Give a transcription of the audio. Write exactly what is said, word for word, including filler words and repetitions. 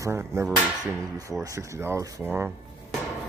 Never really seen these before. sixty dollars for them.